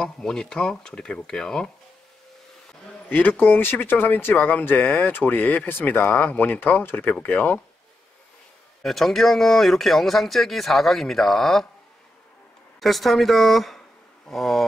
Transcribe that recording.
모니터 조립해 볼게요. 260 12.3인치 마감재 조립했습니다. 모니터 조립해 볼게요. 네, 전기형은 이렇게 영상 잭이 사각입니다. 테스트합니다.